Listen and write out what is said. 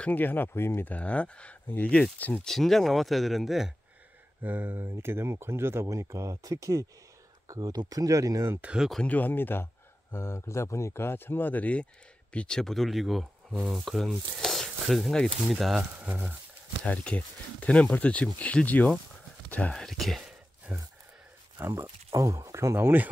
큰 게 하나 보입니다. 이게 지금 진작 나왔어야 되는데 이렇게 너무 건조하다 보니까 특히 그 높은 자리는 더 건조합니다. 그러다 보니까 천마들이 미처 못 올리고 그런 생각이 듭니다. 자, 이렇게 대는 벌써 지금 길지요. 자, 이렇게 한번, 어우, 그냥 나오네요.